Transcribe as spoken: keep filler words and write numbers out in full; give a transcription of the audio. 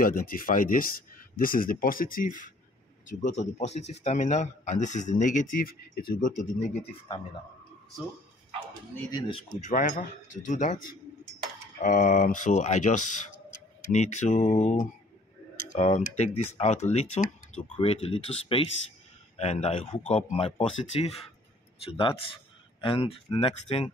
Identify this. This is the positive to go to the positive terminal, and this is the negative, it will go to the negative terminal. So I'll be needing a screwdriver to do that. Um, so I just need to um, take this out a little to create a little space, and I hook up my positive to that. And the next thing